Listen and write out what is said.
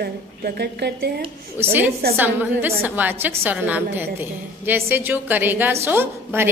प्रकट करते हैं उसे संबंध वाचक सर्वनाम कहते हैं। जैसे जो करेगा सो।